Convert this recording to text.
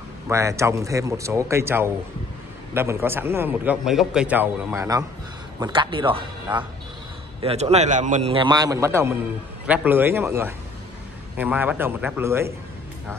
Và trồng thêm một số cây trầu. Đây mình có sẵn một gốc, mấy gốc cây trầu mà mình cắt đi rồi. Đó. Thì ở chỗ này là mình ngày mai mình bắt đầu mình ráp lưới nha mọi người. Ngày mai bắt đầu mình ráp lưới. Đó.